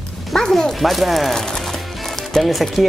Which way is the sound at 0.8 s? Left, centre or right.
Centre.